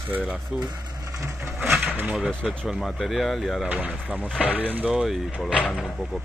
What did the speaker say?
Del azul. Hemos deshecho el material y ahora, bueno, estamos saliendo y colocando un poco.